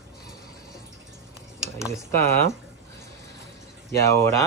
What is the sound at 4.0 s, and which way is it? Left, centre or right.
Speech, centre.